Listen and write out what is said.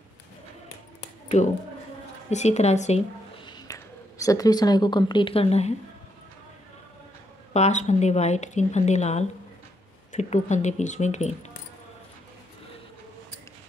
2। इसी तरह से 17वीं सिलाई को कंप्लीट करना है। 5 फंदे वाइट, 3 फंदे लाल, फिर 2 फंदे बीच में ग्रीन।